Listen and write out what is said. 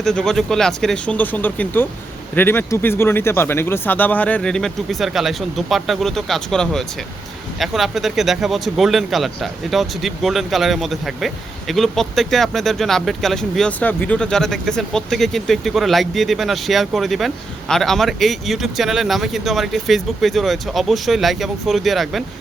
যোগাযোগ করলে আজকের এই সুন্দর সুন্দর কিন্তু রেডিমেড টু পিসগুলো নিতে পারবেন। এগুলো সাদাবাহারের রেডিমেড টু পিসের কালেকশন, দোপাট্টাগুলো তো কাজ করা হয়েছে। এখন আপনাদেরকে দেখাবো হচ্ছে গোল্ডেন কালারটা, এটা হচ্ছে ডিপ গোল্ডেন কালারের মধ্যে থাকবে। এগুলো প্রত্যেকটাই আপনাদের জন্য আপডেট কালেকশন। ভিউয়ার্সরা ভিডিওটা যারা দেখতেছেন প্রত্যেকে কিন্তু একটি করে লাইক দিয়ে দিবেন আর শেয়ার করে দিবেন। আর আমার এই ইউটিউব চ্যানেলের নামে কিন্তু আমার একটি ফেসবুক পেজও রয়েছে, অবশ্যই লাইক এবং ফলো দিয়ে রাখবেন।